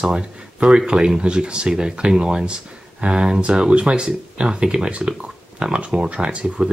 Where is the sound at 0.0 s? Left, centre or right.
Right.